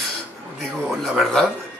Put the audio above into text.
Digo, la verdad.